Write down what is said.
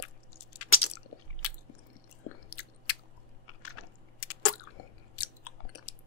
(no speech)